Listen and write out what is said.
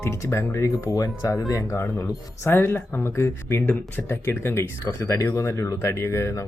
തിരിച്ച് ബാംഗ്ലൂരേക്ക് പോകാൻ സാധ്യത ഞാൻ കാണുന്നുള്ളൂ. സാരമില്ല, നമുക്ക് വീണ്ടും സെറ്റാക്കി എടുക്കാൻ കഴിയും. കുറച്ച് തടിയൊക്കെ ഒന്നല്ലേ ഉള്ളൂ, തടിയൊക്കെ.